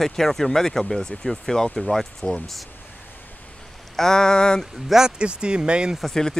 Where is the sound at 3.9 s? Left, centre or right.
Centre.